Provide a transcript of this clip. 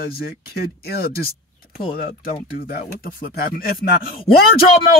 Is it Kid Ill? Just pull it up. Don't do that. What the flip happened? If not, wardrobe.